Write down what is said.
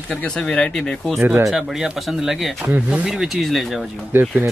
करके सब वैरायटी देखो, उसको अच्छा बढ़िया पसंद लगे तो फिर भी चीज ले जाओ जी। डेफिनेटली।